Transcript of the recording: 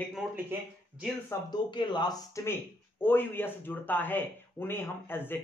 एक नोट लिखें, जिन शब्दों के लास्ट में OUS जुड़ता है उन्हें हम